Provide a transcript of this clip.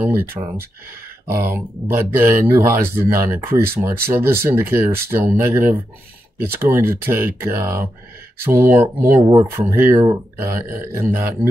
Only terms. But the new highs did not increase much. So this indicator is still negative. It's going to take some more work from here in that new.